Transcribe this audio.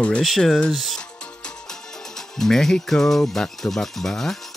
Mauritius, Mexico, back-to-back ba?